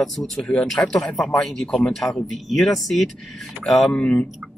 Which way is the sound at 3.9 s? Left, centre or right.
Left.